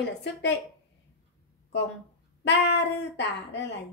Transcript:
Là sức đấy. Còn 빠르다 đây là.